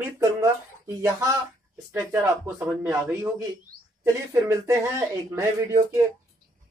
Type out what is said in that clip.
उम्मीद करूंगा कि यह स्ट्रक्चर आपको समझ में आ गई होगी। चलिए फिर मिलते हैं एक नए वीडियो के।